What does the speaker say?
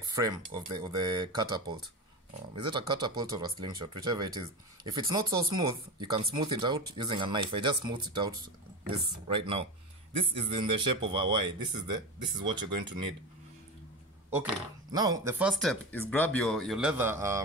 Frame of the catapult. Is it a catapult or a slingshot? Whichever it is. If it's not so smooth, you can smooth it out using a knife. I just smoothed it out this right now. This is in the shape of a Y. This is what you're going to need. Okay, now the first step is grab your leather.